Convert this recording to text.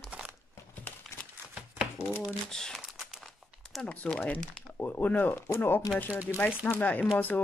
Und dann noch so ein. Ohne irgendwelche. Die meisten haben ja immer so.